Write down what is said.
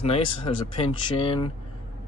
Nice. There's a pinch in.